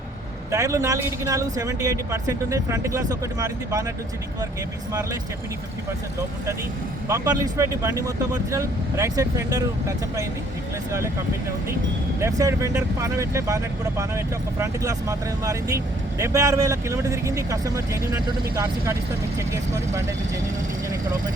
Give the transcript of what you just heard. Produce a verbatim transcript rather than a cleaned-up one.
టైర్లు నాలుగిటికి నాలుగు seventy eighty percent ఉన్నాయి. ఫ్రంట్ గ్లాస్ ఒకటి మారింది. బానట్ నుంచి డిక్ వరకు ఏ పీస్ మారలే. Stepney fifty percent లోపు ఉంటుంది. బంపర్ లిస్ట్ పెట్టి బండి మొత్తం original. Right side fender touch up అయింది, రిప్లేస్ కాలే, కంప్లీట్ ఉంది. Left side fender పానవెట్లే, bonnet కూడా పానవెట్లే. ఒక ఫ్రంట్ గ్లాస్ మాత్రమే మారింది. డెబ్బై ఆరు వేల కిలోమీటర్ తిరిగింది. కస్టమర్ జెన్యున్ అంటుంటే మీకు ఆర్సీ కార్డు ఇస్తాం, మీకు చెక్ చేసుకొని. బండి అయితే జెన్యున్ ఉంది. ఇంజన్ ఇక్కడ ఓపెన్.